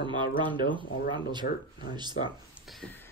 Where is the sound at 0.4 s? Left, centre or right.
Centre.